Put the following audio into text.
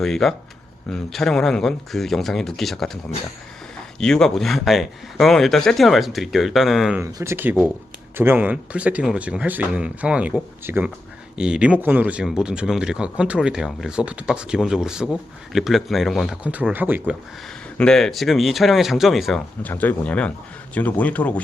저희가 촬영을 하는 건 그 영상의 누끼샷 같은 겁니다. 이유가 뭐냐? 아니, 일단 세팅을 말씀드릴게요. 일단은 솔직히 뭐 조명은 풀 세팅으로 지금 할 수 있는 상황이고, 지금 이 리모컨으로 지금 모든 조명들이 컨트롤이 돼요. 그리고 softbox 기본적으로 쓰고 reflect나 이런 건 다 컨트롤을 하고 있고요. 근데 지금 이 촬영의 장점이 있어요. 장점이 뭐냐면 지금도 모니터로 보시면.